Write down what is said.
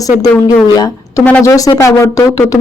Shape देऊन घेऊया. तुम्हाला जो शेप आवडतो तो तुम्ही.